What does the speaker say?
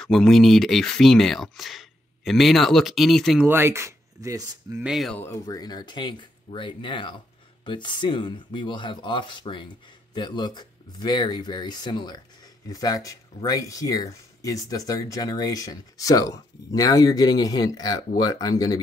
when we need a female. It may not look anything like this male over in our tank right now, but soon we will have offspring that look very, very similar. In fact, right here is the third generation. So now you're getting a hint at what I'm going to be